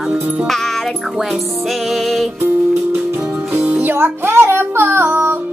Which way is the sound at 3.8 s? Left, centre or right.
Right.